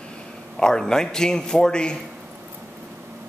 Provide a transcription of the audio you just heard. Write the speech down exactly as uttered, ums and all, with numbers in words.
Our nineteen forty.